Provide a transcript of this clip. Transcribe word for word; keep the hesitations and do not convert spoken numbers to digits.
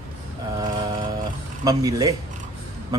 Uh, mamili.